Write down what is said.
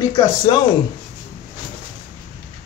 Aplicação.